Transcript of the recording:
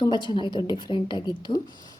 ತುಂಬ ಚೆನ್ನಾಗಿತ್ತು, ಡಿಫ್ರೆಂಟಾಗಿತ್ತು.